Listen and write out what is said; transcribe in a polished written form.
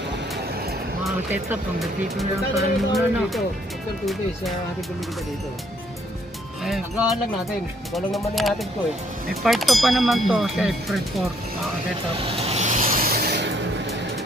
Mga kasetup, hanggang dito na lang tayo muna, no? Dito, after 2 days, hatid ulit kita dito. Ayan. Tagahan lang natin. Ikaw lang naman yung hatid ko eh. May part 2 pa naman to sa April 4, mga kasetup.